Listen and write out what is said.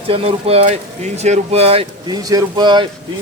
95 रुपये, 300 रुपये, 300 रुपये.